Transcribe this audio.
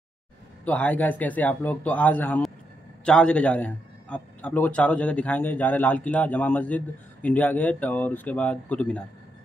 तो hi guys, कैसे आप लोग। तो आज हम चार जगह जा रहे हैं। आप लोगों को चारों जगह दिखाएंगे। जा रहे हैं लाल किला, जामा मस्जिद, इंडिया गेट और उसके बाद कुतुब मीनार।